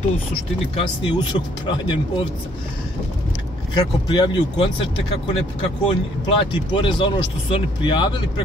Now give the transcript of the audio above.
To u suštini kasnije uzrok pranja novca. Kako prijavljuju koncerte, kako on plati porez za ono što su oni prijavili.